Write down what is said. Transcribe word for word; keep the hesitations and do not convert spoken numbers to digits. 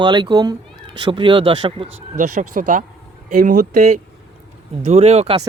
আলাইকুম সুপ্রিয় দর্শক দর্শক শ্রোতা, এই মুহূর্তে দূরে ও কাছে।